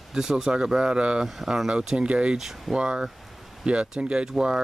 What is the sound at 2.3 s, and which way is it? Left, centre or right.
Speech, centre.